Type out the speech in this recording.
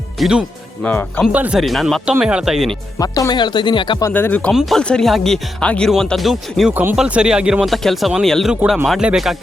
ಇದು ಕಂಪಲ್ಸರಿ. ನಾನು ಮತ್ತೊಮ್ಮೆ ಹೇಳ್ತಾ ಇದ್ದೀನಿ, ಯಾಕಪ್ಪ ಅಂತಂದರೆ ಇದು ಕಂಪಲ್ಸರಿ ಆಗಿರುವಂಥದ್ದು. ನೀವು ಕಂಪಲ್ಸರಿ ಆಗಿರುವಂಥ ಕೆಲಸವನ್ನು ಎಲ್ಲರೂ ಕೂಡ ಮಾಡಲೇಬೇಕಾಗ್ತದೆ.